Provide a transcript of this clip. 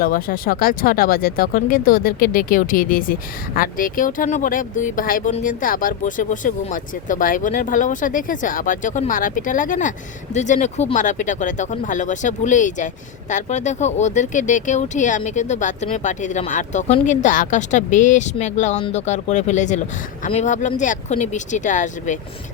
ভালোবাসা। সকাল 6টা বাজে, তখন কিন্তু ওদেরকে ডেকে উঠিয়ে দিয়েছি। আর ডেকে ওঠানোর পরে দুই ভাই বোন কিন্তু আবার বসে বসে ঘুমাচ্ছে। তো ভাই বোনের ভালোবাসা দেখেছো? আবার যখন মারাপিটা লাগে না, দুজনে খুব মারাপিটা করে, তখন ভালোবাসা ভুলেই যায়। তারপরে দেখো ওদেরকে ডেকে উঠিয়ে আমি কিন্তু বাথরুমে পাঠিয়ে দিলাম। আর তখন কিন্তু আকাশটা বেশ মেঘলা অন্ধকার করে ফেলেছিল। আমি ভাবলাম যে এক্ষুনি বৃষ্টিটা আসবে।